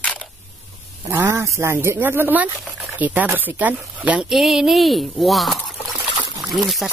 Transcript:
Nah, selanjutnya teman-teman, kita bersihkan yang ini. Wow, ini besar.